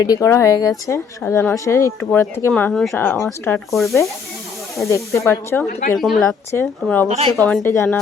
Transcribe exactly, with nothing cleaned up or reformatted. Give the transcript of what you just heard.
Ready করা হয়ে গেছে, সাজানো শেষ। একটু পরের থেকে মানুষ আওয়া স্টার্ট করবে। দেখতে পাচ্ছ কিরকম লাগছে, তোমরা অবশ্যই কমেন্টে জানাবে।